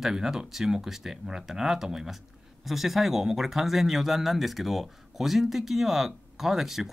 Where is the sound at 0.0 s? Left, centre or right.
Centre.